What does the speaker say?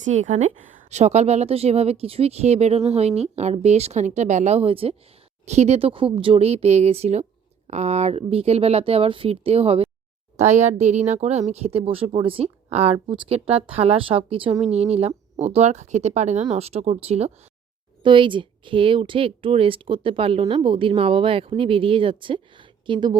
এখানে। সকালবেলা তো সেভাবে কিছুই খেয়ে বেরোনো হয়নি, আর বেশ খানিকটা বেলাও হয়েছে, খিদে তো খুব জোরেই পেয়ে গেছিলো। আর বিকেলবেলাতে আবার ফিরতেও হবে, তাই আর দেরি না করে আমি খেতে বসে পড়েছি। আর পুচকেরটা থালার সব কিছু আমি নিয়ে নিলাম, ও তো আর খেতে পারে না, নষ্ট করছিল। তো এই যে খেয়ে উঠে একটু রেস্ট করতে পারলো না, বৌদির মা বাবা এখনই বেরিয়ে যাচ্ছে, কিন্তু।